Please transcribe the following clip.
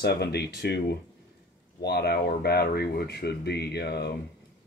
72 watt hour battery, which would be